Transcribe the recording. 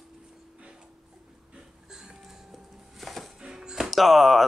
Oh,